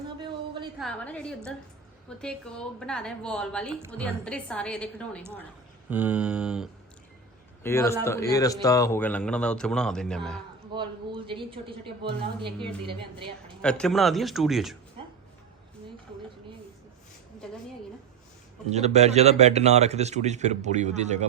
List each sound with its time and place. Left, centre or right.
0.2 s a sound: centre
0.8 s a man's voice: centre
10.8 s a woman's voice: centre
13.6 s a man's voice: centre
18.7 s speech: centre